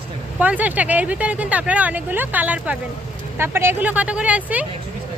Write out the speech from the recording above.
50 টাকা। এর ভিতরে কিন্তু আপনারা অনেকগুলো কালার পাবেন। তারপর এগুলো কত করে আছে?